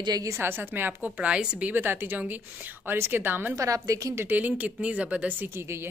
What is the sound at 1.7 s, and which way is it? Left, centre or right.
A woman's voice, right.